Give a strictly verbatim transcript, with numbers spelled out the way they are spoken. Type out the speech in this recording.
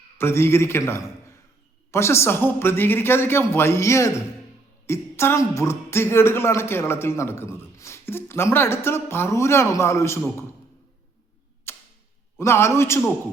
പ്രതികരിക്കേണ്ടതാണ്. പക്ഷെ സഹോ, പ്രതികരിക്കാതിരിക്കാൻ വയ്യ. ഇത് ഇത്തരം വൃത്തികേടുകളാണ് കേരളത്തിൽ നടക്കുന്നത്. ഇത് നമ്മുടെ അടുത്തുള്ള പറൂരാണ്. ഒന്ന് ആലോചിച്ച് നോക്കൂ, ഒന്ന് ആലോചിച്ച് നോക്കൂ.